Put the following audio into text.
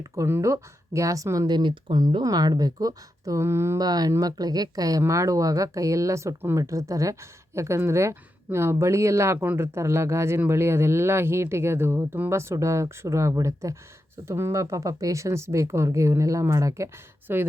ಇಟ್ಕೊಂಡು ಗ್ಯಾಸ್ ಮುಂದೆ ನಿಂತ್ಕೊಂಡು ಮಾಡಬೇಕು. ತುಂಬ ಹೆಣ್ಮಕ್ಳಿಗೆ ಕೈ ಮಾಡುವಾಗ ಕೈಯೆಲ್ಲ ಸುಟ್ಕೊಂಡ್ಬಿಟ್ಟಿರ್ತಾರೆ. ಯಾಕಂದರೆ ಬಳೆಯೆಲ್ಲ ಹಾಕ್ಕೊಂಡಿರ್ತಾರಲ್ಲ, ಗಾಜಿನ ಬಳೆ, ಅದೆಲ್ಲ ಹೀಟಿಗೆ ಅದು ತುಂಬ ಸುಡೋಕೆ ಶುರು ಆಗಿಬಿಡುತ್ತೆ. ಸೊ ತುಂಬ ಪಾಪ ಪೇಷನ್ಸ್ ಬೇಕು ಅವ್ರಿಗೆ ಇವನ್ನೆಲ್ಲ ಮಾಡೋಕ್ಕೆ. ಸೊ ಇದು.